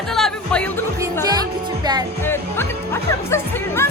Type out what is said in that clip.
Erdal abim bayıldı bu kızlara. En küçükler. Evet bakın arkadaşlar, bu kızlar sevilmez.